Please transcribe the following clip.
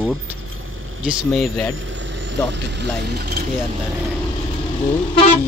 जिसमें red dotted line के अंदर है वो।